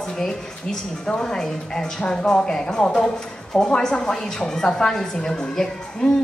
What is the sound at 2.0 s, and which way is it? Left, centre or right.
Speech, left.